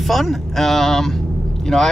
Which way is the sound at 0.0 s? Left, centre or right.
Centre.